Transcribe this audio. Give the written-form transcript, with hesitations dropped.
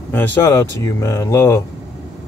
Man, shout out to you, man. Love.